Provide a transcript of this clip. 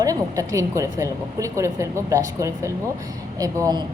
মুখটা ক্লিন করে ফেলবো, কুলি করে ফেলবো, ব্রাশ করে ফেলবো এবং।